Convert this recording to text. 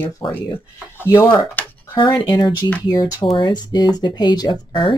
For you. Your current energy here, Taurus, is the Page of Earth.